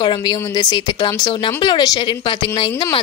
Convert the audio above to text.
குழம்பையும் வந்து சேர்த்துக்கலாம். ஸோ நம்மளோட ஷெரின் பார்த்தீங்கன்னா இந்த மாதிரி.